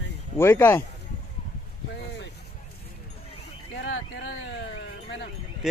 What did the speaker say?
वय काय? 13 महिना.